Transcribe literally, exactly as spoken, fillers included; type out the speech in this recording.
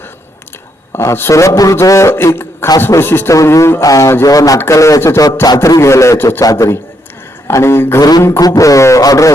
अ, सोलापूरचं एक खास वैशिष्ट्य म्हणजे अ, जेव्हा नाटकाला यायचो तेव्हा चादरी घ्यायला यायचो, चादरी, आणि घरून खूप ऑर्डर.